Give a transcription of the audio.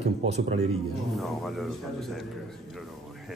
Un po' sopra le righe. No, ma loro fanno sempre così, loro.